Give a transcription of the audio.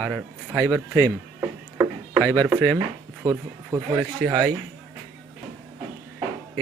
R fibre frame 44 XT high.